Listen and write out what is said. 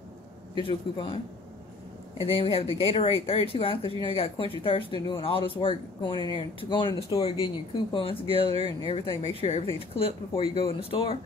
Digital coupon. And then we have the Gatorade 32 ounce, because you know you got to quench your thirst and doing all this work, going in there and going in the store, getting your coupons together and everything. Make sure everything's clipped before you go in the store.